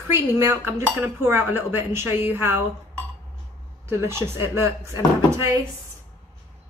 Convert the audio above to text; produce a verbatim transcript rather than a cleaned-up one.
Creamy milk. I'm just gonna pour out a little bit and show you how delicious it looks and have a taste.